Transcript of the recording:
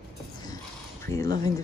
Really loving the